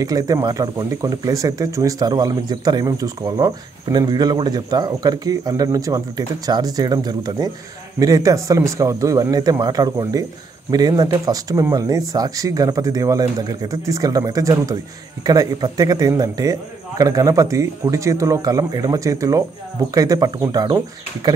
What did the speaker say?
Vehicle అయితే మాట్లాడుకోండి. కొన్ని ప్లేస్ అయితే చూపిస్తారు, వాళ్ళు మీకు చెప్తారు ఏమేమి చూసుకోవాలో. ఇప్పుడు నేను వీడియోలో కూడా చెప్తా. ఒకరికి 100 నుంచి 150 అయితే ఛార్జ్ చేయడం జరుగుతుంది. మీరైతే అస్సలు మిస్ కావద్దు, ఇవన్నీ అయితే మాట్లాడుకోండి. మీరు ఏంటంటే ఫస్ట్ మిమ్మల్ని సాక్షి గణపతి దేవాలయం దగ్గరికి అయితే తీసుకెళ్ళడం అయితే జరుగుతుంది. ఇక్కడ ఈ ప్రత్యేకత ఏంటంటే ఇక్కడ గణపతి కుడి చేతిలో కలం, ఎడమ చేతిలో బుక్ అయితే పట్టుకుంటాడు. ఇక్కడ.